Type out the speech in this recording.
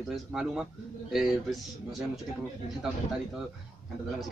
Es Maluma, pues no sé, mucho tiempo he intentado cantar y todo, cantando la música.